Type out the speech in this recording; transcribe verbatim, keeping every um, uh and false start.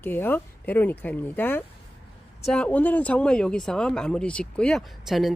게요. 베로니카입니다. 자, 오늘은 정말 여기서 마무리 짓고요. 저는.